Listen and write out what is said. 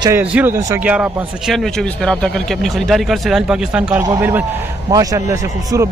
चाहिए 0311 596 24 पर राब्ता करके अपनी ख़रीदारी कर सकते हैं। Pakistan cargo available. माशाअल्लाह से खूबसूरत।